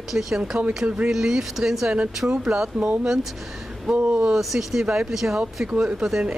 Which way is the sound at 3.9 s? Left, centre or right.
Right.